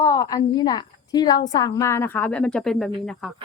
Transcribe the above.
ก็อันนี้น่ะ ที่เราสั่งมานะคะ แบบมันจะเป็นแบบนี้นะคะ